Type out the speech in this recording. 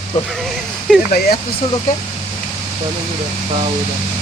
এ ভাই, এত ছোট কে?